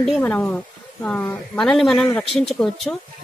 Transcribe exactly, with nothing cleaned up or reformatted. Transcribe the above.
మనం మనల్ని మనం రక్షించుకోవచ్చు.